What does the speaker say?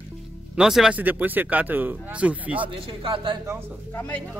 Não, você vai ser depois você cata o surfista. Ah, deixa ele Catar então, só. Calma aí, então.